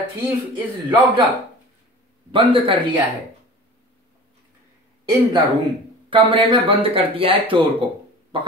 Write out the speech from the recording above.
Thief is locked up, बंद कर लिया है। In the room, कमरे में बंद कर दिया है चोर को।